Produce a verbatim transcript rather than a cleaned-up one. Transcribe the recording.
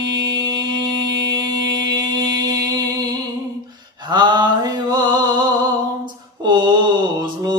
I once was.